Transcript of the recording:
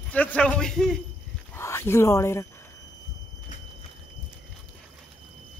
लडेर।